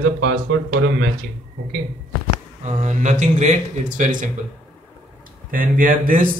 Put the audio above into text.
A password for a matching. Okay, nothing great, it's very simple. Then we have this.